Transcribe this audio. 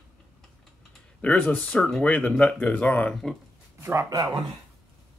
There is a certain way the nut goes on. Whoop, drop that one.